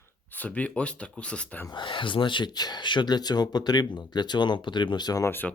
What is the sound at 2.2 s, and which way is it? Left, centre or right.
Speech, left.